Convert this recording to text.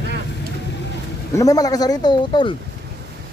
Ano may malakas rito, tol?